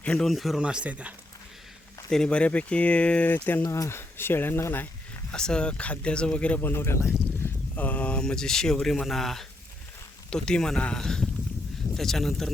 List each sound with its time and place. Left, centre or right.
0.0 s a man's voice: centre
0.3 s a man's voice: centre
0.6 s speech: centre
2.0 s speech: centre; by 3.6 s left
3.6 s speech: left
5.3 s speech: centre
6.6 s speech: left
7.8 s speech: left; by 12.5 s centre